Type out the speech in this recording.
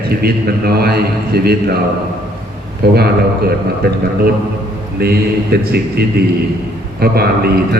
ชีวิตมันน้อยชีวิตเรา เพราะว่าเราเกิดมาเป็นมนุษย์นี้เป็นสิ่งที่ดี พระบาลีท่าน